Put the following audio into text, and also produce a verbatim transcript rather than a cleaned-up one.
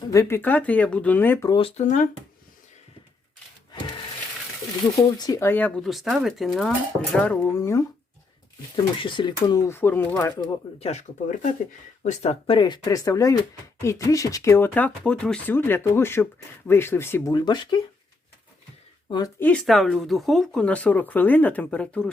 Випікати я буду не просто на в духовці, а я буду ставити на жаровню, тому що силіконову форму тяжко повертати. Ось так переставляю і трішечки отак потрусю для того, щоб вийшли всі бульбашки. От, і ставлю в духовку на сорок хвилин на температуру.